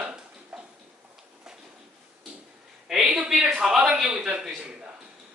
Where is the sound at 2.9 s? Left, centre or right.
Centre.